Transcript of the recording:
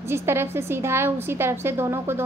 जिस तरफ से सीधा है उसी तरफ से दोनों को।